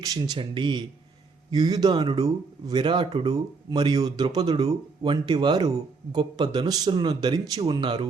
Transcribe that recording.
వీక్షించండి. యుయుధానుడు, విరాటుడు మరియు ద్రుపదుడు వంటి వారు గొప్ప ధనుస్సులను ధరించి ఉన్నారు.